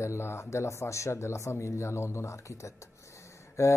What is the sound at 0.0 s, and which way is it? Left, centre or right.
Speech, left.